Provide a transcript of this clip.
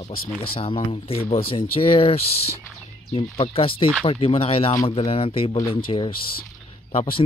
Tapos may kasamang tables and chairs. Yung pagka state park, di mo na kailangan magdala ng table and chairs. Tapos